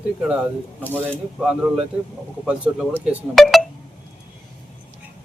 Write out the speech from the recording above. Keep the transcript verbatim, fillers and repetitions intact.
ఇక్కడ అది నమోదైంది. ఆంధ్రలో అయితే ఒక పది చోట్ల కూడా కేసులు నమోదయ్యాయి.